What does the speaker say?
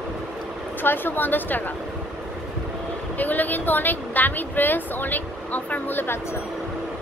650 টাকা। এগুলো কিন্তু অনেক দামি ড্রেস, অনেক অফার মূল্যে পাচ্ছেন।